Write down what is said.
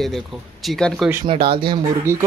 ये देखो चिकन को इसमें डाल दिए हैं, मुर्गी को।